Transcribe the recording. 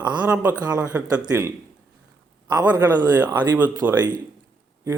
ஆரம்ப காலகட்டத்தில் அவர்களது அறிவுத்துறை.